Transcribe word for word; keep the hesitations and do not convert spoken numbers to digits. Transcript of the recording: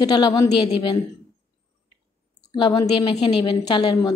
কিছুটা লবণ দিয়ে দিবেন, লবণ দিয়ে মেখে নেবেন চালের মধ্যে।